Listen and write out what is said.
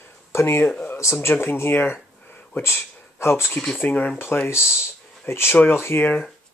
Plenty, some jumping here, which helps keep your finger in place. A choil here.